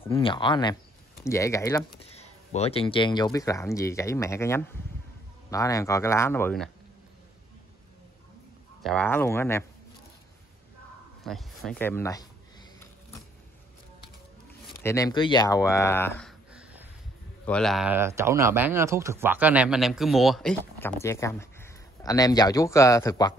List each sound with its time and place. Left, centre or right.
0.1 s speech: centre
2.1 s speech: left; by 6.7 s centre
8.8 s speech: centre
11.2 s speech: centre
14.8 s speech: centre
16.2 s a sound: centre
17.5 s speech: centre